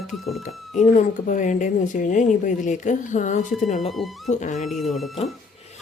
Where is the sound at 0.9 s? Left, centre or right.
Left.